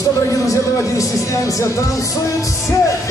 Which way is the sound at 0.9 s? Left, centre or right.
Left.